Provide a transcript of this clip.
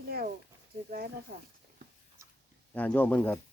แล้วถือไว้บ่ค่ะ ญาติโยมเพิ่นก็